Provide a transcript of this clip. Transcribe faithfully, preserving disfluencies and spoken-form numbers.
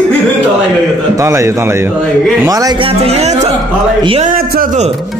तँलाई हो यो त। तँलाई हो, तँलाई हो। मलाई कहाँ छ? यहाँ छ, यहाँ छ त।